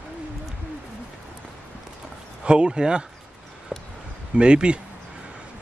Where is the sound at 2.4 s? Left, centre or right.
Centre.